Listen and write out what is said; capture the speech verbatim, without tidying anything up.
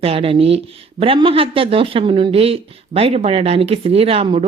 చెప్పాడని, బ్రహ్మహత్య దోషము నుండి బయటపడడానికి శ్రీరాముడు.